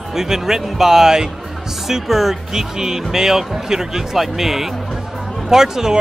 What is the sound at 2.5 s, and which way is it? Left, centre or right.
A man's voice, centre.